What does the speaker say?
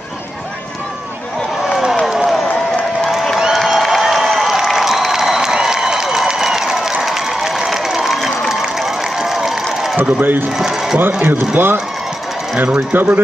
Huckabay's punt is blocked and recovered.